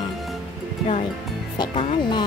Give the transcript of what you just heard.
Rồi sẽ có là.